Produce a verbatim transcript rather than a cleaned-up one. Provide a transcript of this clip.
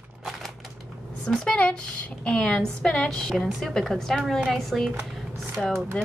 Some spinach, and spinach in soup, it cooks down really nicely. So this